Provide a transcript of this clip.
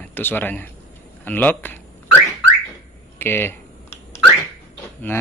Itu suaranya. Unlock. Oke.